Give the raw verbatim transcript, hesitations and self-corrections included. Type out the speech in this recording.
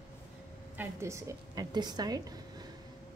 At this at this side.